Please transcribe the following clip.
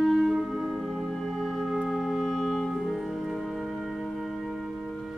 (no speech)